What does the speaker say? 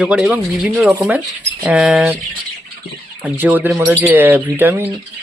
করে এবং বিভিন্ন রকমের যে ওদের মধ্যে যে ভিটামিন।